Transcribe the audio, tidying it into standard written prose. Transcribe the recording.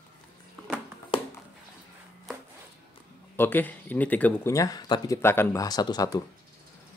Oke, ini tiga bukunya, tapi kita akan bahas satu-satu.